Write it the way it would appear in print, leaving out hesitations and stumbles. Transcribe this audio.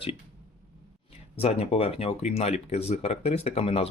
Задня поверхня, окрім наліпки з характеристиками, назвою.